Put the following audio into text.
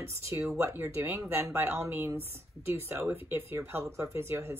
To what you're doing, then by all means do so. If your pelvic floor physio has